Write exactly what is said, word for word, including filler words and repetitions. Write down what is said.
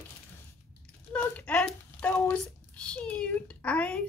Look at those cute eyes.